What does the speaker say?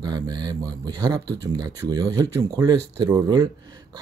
그다음에 뭐 혈압도 좀 낮추고요. 혈중 콜레스테롤을